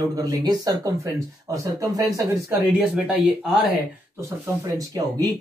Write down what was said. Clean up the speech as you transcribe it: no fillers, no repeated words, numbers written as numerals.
Out कर लेंगे circumference. और सरकमफ्रेंस अगर इसका रेडियस बेटा ये आर है तो सरकमफ्रेंस क्या होगी?